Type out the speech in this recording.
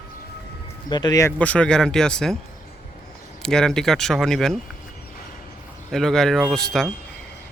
Battery 1 বছরের guarantee আছে, guarantee card সহ নেবেন। এলো গাড়ির অবস্থা।